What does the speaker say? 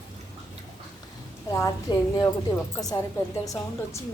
రాత్రి 8:01 ఒక్కసారి పెద్ద సౌండ్ వచ్చింది.